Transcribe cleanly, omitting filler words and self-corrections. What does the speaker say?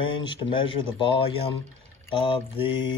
To measure the volume of the